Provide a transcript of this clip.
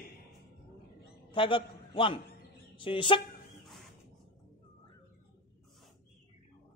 Taegak 1. Sisak.